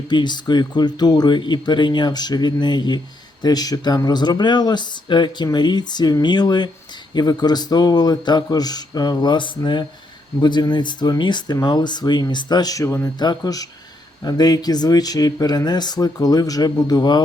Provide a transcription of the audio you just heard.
Трипільської культури і перейнявши від неї те, що там розроблялось, кімерійці вміли і використовували також власне будівництво міст і мали свої міста, що вони також деякі звичаї перенесли, коли вже будували.